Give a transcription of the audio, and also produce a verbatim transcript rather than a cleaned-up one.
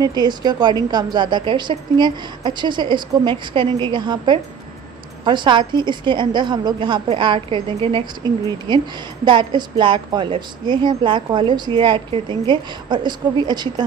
Test के according कम ज़्यादा कर सकती हैं। अच्छे से इसको मिक्स करेंगे यहाँ पर और साथ ही इसके अंदर हम लोग यहाँ पर ऐड कर देंगे next ingredient, that is black olives। ये हैं ब्लैक ऑलिव्स, ये ऐड कर देंगे और इसको भी अच्छी तरह।